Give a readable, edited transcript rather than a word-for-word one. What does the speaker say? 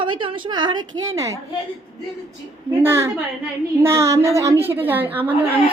সবাই তো অনেক সময় আহারে খেয়ে নেয়। না না, আমি সেটা জানি, আমি।